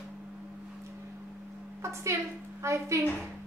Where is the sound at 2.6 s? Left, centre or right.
Right.